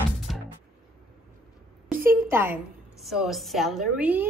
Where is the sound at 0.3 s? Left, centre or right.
Centre.